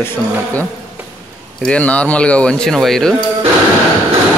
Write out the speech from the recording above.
మీకు ఇదే నార్మల్గా వంచిన వైరు.